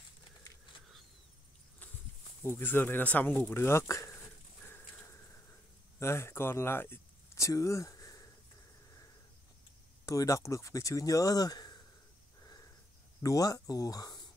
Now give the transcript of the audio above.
Ủa, cái giường này làm sao mà ngủ được. Đây, còn lại chữ, tôi đọc được cái chữ nhỡ thôi. Đúa. Ồ.